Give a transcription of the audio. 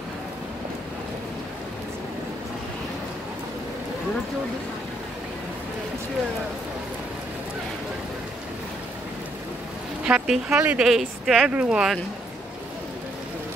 Happy holidays to everyone.